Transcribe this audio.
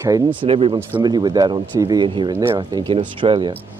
Cadence, and everyone's familiar with that on TV and here and there, I think, in Australia.